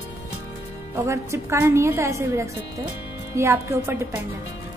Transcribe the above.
अगर चिपकाना नहीं है तो ऐसे भी रख सकते हो, ये आपके ऊपर डिपेंड है।